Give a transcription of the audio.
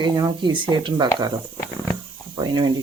കഴിഞ്ഞാൽ നമുക്ക് ഈസി ആയിട്ട് ഉണ്ടാക്കാമല്ലോ. അപ്പോൾ അതിന് വേണ്ടി.